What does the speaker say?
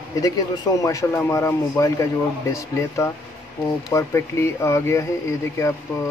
ये देखिए दोस्तों माशाल्लाह हमारा मोबाइल का जो डिस्प्ले था वो परफेक्टली आ गया है। ये देखिए आप।